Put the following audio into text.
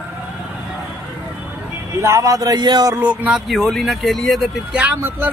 इलाहाबाद रहिए और लोकनाथ की होली न खेलिए तो फिर क्या मतलब।